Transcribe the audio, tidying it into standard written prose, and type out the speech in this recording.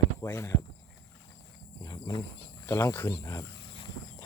ควายนะครับ นี่ครับมันกำลังขึ้นนะครับ